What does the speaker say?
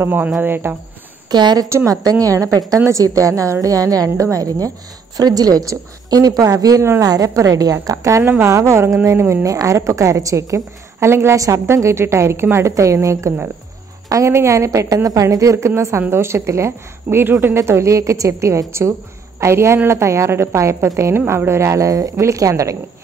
ഓർമ്മ വന്നത് കേട്ടോ. ക്യാരറ്റും മത്തങ്ങയാണ് പെട്ടെന്ന് ചീത്തയായിരുന്നു. അതുകൊണ്ട് ഞാൻ രണ്ടും അരിഞ്ഞ് ഫ്രിഡ്ജിൽ വെച്ചു. ഇനിയിപ്പോൾ അവിയലിനുള്ള അരപ്പ് റെഡിയാക്കാം. കാരണം വാവ ഉറങ്ങുന്നതിന് മുന്നേ അരപ്പൊക്കെ അരച്ച് വെക്കും, അല്ലെങ്കിൽ ആ ശബ്ദം കേട്ടിട്ടായിരിക്കും അടുത്തെഴുന്നേൽക്കുന്നത്. അങ്ങനെ ഞാൻ പെട്ടെന്ന് പണി തീർക്കുന്ന സന്തോഷത്തിൽ ബീട്രൂട്ടിന്റെ തൊലിയൊക്കെ ചെത്തി വെച്ചു. അരിയാനുള്ള തയ്യാറെടുപ്പായപ്പോഴത്തേനും അവിടെ ഒരാൾ വിളിക്കാൻ തുടങ്ങി.